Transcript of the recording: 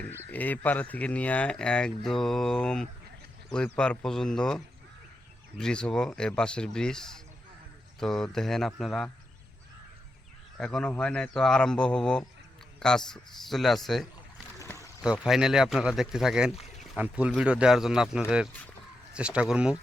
এই পাড়া থেকে নিয়ে একদম ওই পার পর্যন্ত ব্রিজ হবো, এই বাঁশের ব্রিজ। তো দেখেন আপনারা, এখনো হয় নাই, তো আরম্ভ হব, কাজ চলে আছে। তো ফাইনালি আপনারা দেখতে থাকেন, আমি ফুল ভিডিও দেওয়ার জন্য আপনাদের চেষ্টা করবো।